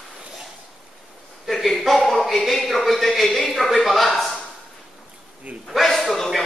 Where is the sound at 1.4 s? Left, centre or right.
Centre.